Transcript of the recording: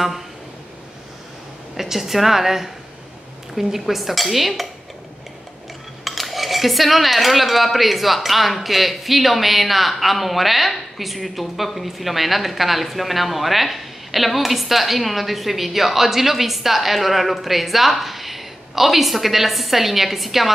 Eccezionale. Quindi questa qui, che se non erro l'aveva preso anche Filomena Amore qui su YouTube, quindi Filomena del canale Filomena Amore, e l'avevo vista in uno dei suoi video. Oggi l'ho vista e allora l'ho presa. Ho visto che della stessa linea, che si chiama